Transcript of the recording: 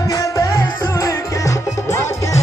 के बेसुर के।